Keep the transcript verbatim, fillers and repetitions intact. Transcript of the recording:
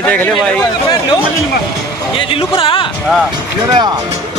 देख ले भाई। ये लीलूपुरा। हाँ। ये रहा।